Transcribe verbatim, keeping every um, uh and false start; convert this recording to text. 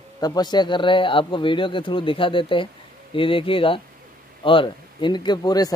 तपस्या कर रहे हैं। आपको वीडियो के थ्रू दिखा देते हैं, ये देखिएगा। और इनके पूरे।